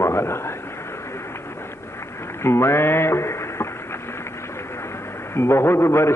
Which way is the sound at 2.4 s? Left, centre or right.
Left.